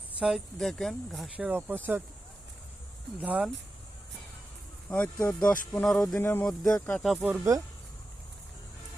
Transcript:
Side দেখেন ঘাসের অপসাইড ধান হয়তো 10-15 দিনের মধ্যে কাটা পড়বে।